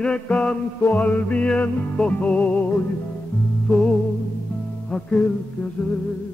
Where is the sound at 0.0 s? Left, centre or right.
Centre.